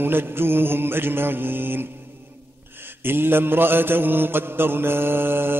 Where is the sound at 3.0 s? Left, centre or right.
Right.